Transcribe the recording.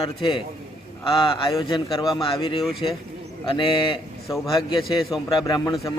અર્થે આ આયોજન કરવામાં આવી રહ્યું છે અને સૌભાગ્ય છે સોમપુરા બ્રાહ્મણ સમાજ.